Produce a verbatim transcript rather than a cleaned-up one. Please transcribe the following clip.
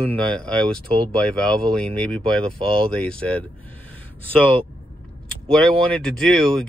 I, I was told by Valvoline, maybe by the fall, they said. So what I wanted to do,